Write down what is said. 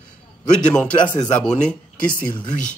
Veut démontrer à ses abonnés que c'est lui.